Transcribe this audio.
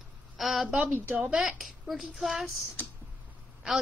Bobby Dalbec, rookie class.